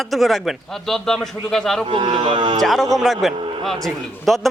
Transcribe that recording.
করে রাখবেন। হ্যাঁ, দর দামের সুযোগ আছে, আরো কম নেবো আমি। আরো কম রাখবেন। হ্যাঁ, কম নেবো। দরদাম।